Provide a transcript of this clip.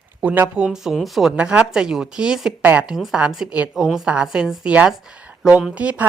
อุณหภูมิสูงสุดนะครับจะอยู่ที่ 18-31 องศาเซลเซียส ลมที่พัด